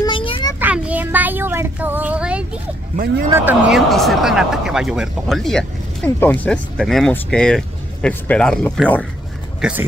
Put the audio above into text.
Mañana también va a llover todo el día. Mañana también dice Renata que va a llover todo el día. Entonces tenemos que esperar lo peor, que se